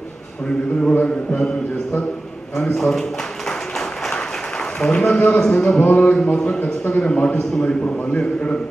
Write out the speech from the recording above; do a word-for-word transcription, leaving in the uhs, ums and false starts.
కొన్ని నిధులు ఇవ్వడానికి నేను ప్రయత్నం చేస్తా. కానీ సార్, స్వర్ణకార సంఘ భవనానికి మాత్రం ఖచ్చితంగా నేను మాటిస్తున్నా ఇప్పుడు మళ్ళీ, ఎందుకంటే.